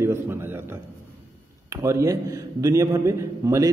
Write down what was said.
दिवस माना जाता है और यह दुनिया भर में मलेरिया।